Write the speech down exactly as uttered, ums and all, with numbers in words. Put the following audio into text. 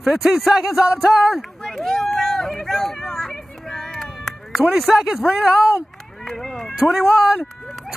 fifteen seconds on the turn. I'm gonna do Roblox run. twenty seconds, bring it home. Bring it home. twenty-one.